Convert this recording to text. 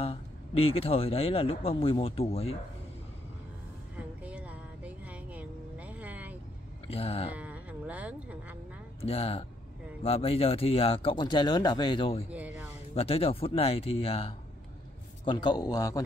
Đi cái thời đấy là lúc 11 tuổi. Thằng kia là đi 2002. Dạ. Thằng lớn, thằng anh đó. Dạ. Rồi. Và bây giờ thì cậu con trai lớn đã về rồi. Về rồi. Và tới giờ phút này thì còn cậu con.